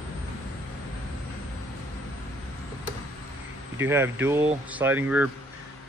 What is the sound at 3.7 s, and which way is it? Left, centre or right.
Speech, centre.